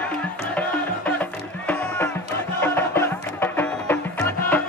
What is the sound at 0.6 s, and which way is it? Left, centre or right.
Music, centre.